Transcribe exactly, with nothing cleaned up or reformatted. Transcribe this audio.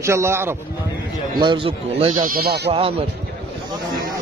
شاء الله يعرف. الله يرزقكم، الله يجعل صباحكم عامر.